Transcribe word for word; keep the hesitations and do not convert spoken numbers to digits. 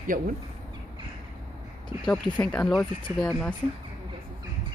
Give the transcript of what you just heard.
Ja und? Ich glaube, die fängt an, läufig zu werden, weißt du?